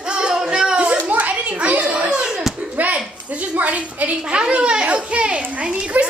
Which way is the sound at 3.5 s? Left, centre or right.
Right.